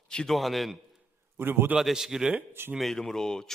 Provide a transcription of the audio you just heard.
기도하는 우리 모두가 되시기를 주님의 이름으로.